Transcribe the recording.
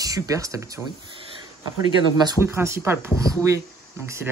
Super cette tapis de souris. Après les gars, donc ma souris principale pour jouer, donc c'est la